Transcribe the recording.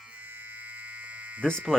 Дисплей.